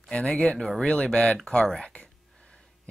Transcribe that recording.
And they get into a really bad car wreck.